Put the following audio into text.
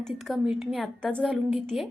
तितकं मीठ मी आत्ताच घालून घेते.